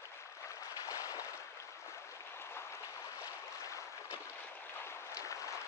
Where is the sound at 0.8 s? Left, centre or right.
Left.